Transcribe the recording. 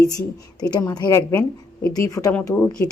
দিয়েছি। তো এটা মাথায় রাখবেন, ওই 2 ফোঁটা মতো।